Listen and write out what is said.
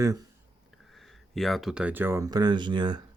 Ja tutaj działam prężnie.